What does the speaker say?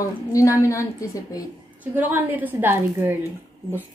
Hindi namin na-anticipate. Siguro kung nandito si Daddy Girl.